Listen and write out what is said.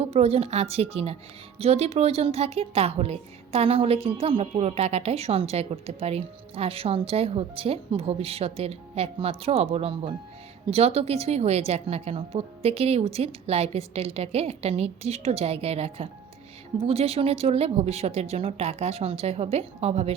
প্রয়োজন আছে কি না। যদি প্রয়োজন থাকে তাহলে, তা না হলে কিন্তু আমরা পুরো টাকাটাই সঞ্চয় করতে পারি। আর সঞ্চয় হচ্ছে ভবিষ্যতের একমাত্র অবলম্বন। যত কিছুই হয়ে যাক না কেন, প্রত্যেকেরই উচিত লাইফস্টাইলটাকে একটা নির্দিষ্ট জায়গায় রাখা। বুঝে শুনে চললে ভবিষ্যতের জন্য টাকা সঞ্চয় হবে, অভাবের।